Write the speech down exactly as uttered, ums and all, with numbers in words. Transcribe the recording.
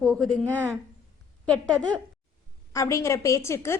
போகுதுங்க. கெட்டது அப்படிங்கிற பேச்சுக்கு.